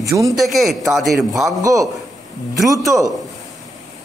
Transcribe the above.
June থেকে তাদের ভাগ্য দ্রুত।